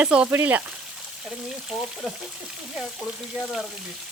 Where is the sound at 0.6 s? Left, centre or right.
Centre.